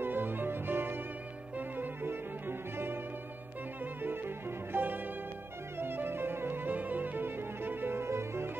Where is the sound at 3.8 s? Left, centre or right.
Right.